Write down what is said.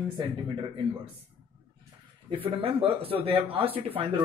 Centimeter inverse. If you remember, so they have asked you to find the